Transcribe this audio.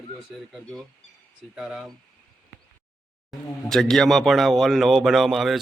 કરજો, શેર કરજો. સીતારામ. જગ્યામાં પણ આ હોલ નવો બનાવવામાં આવ્યો.